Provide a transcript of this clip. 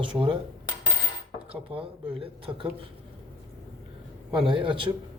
Sonra kapağı böyle takıp vanayı açıp.